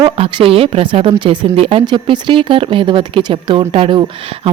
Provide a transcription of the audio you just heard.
అక్షయే ప్రసాదం చేసింది అని చెప్పి శ్రీకర్ వేదవతికి చెప్తూ ఉంటాడు.